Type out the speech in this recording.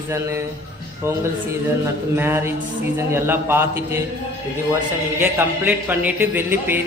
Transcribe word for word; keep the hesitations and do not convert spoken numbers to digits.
Season, Pongal season, அடுத்து marriage season எல்லாம் பார்த்துட்டு, இது வருஷம் இங்கே கம்ப்ளீட் பண்ணிவிட்டு வெளி. பெரிய.